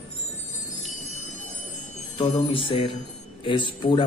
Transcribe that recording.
Todo mi ser es pura.